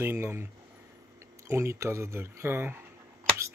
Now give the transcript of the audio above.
Unita ZRK.